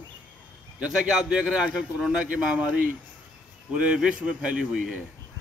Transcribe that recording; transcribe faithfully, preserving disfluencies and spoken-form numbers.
जैसा कि आप देख रहे हैं, आजकल कोरोना की महामारी पूरे विश्व में फैली हुई है।